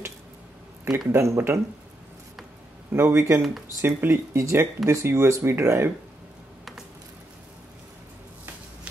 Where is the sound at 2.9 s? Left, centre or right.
Right.